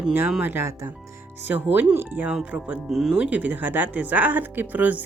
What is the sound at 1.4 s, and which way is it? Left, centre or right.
Speech, right.